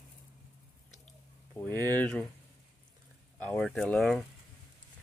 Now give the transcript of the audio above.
Poejo, a hortelã.